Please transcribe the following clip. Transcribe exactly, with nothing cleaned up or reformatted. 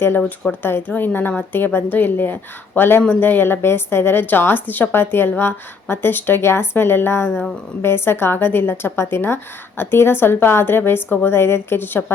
ಎಲ್ಲ ಉಜ್ಕೊಡ್ತಾಯಿದ್ರು. ಇನ್ನು ನಮ್ಮ ಅತ್ತಿಗೆ ಬಂದು ಇಲ್ಲಿ ಒಲೆ ಮುಂದೆ ಎಲ್ಲ ಬೇಯಿಸ್ತಾ ಇದ್ದಾರೆ. ಜಾಸ್ತಿ ಚಪಾತಿ ಅಲ್ವಾ, ಮತ್ತೆಷ್ಟು ಗ್ಯಾಸ್ ಮೇಲೆಲ್ಲ ಬೇಯ್ಸೋಕ್ಕಾಗೋದಿಲ್ಲ ಚಪಾತಿನ. ತೀರಾ ಸ್ವಲ್ಪ ಆದರೆ ಬೇಯಿಸ್ಕೋಬೋದು, ಐದೈದು ಕೆ ಜಿ ಚಪಾತಿ.